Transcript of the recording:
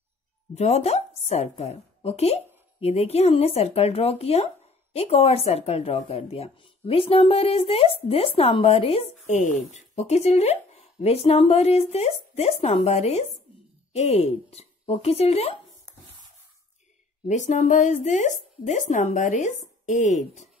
Draw the circle. Okay, ये देखिए हमने circle draw किया, एक और circle draw कर दिया। Which number is this? This number is 8. Okay children, which number is this? This number is 8. Okay children, which number is this? This number is 8.